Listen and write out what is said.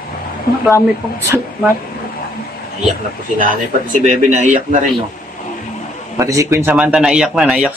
Marami pong salamat. Naiyak na po si nanay. Pati si Bebe naiyak na rin, oh. Pati si Queen Samantha naiyak na. Naiyak.